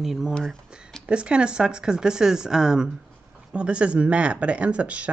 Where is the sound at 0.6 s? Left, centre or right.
Centre.